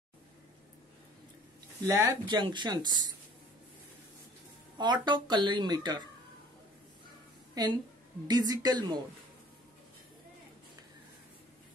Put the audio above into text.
LabJunctions autocolorimeter in digital mode.